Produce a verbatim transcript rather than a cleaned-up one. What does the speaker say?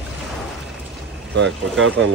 Так, пока там.